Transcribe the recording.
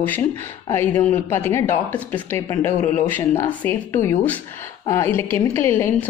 Lotion. இது உங்களுக்கு பார்த்தீங்கன்னா டாக்டர்ஸ் ப்ரிஸ்கிரைப் பண்ணுற ஒரு லோஷன் தான். Safe to use. இதில் கெமிக்கல் இல்லைன்னு.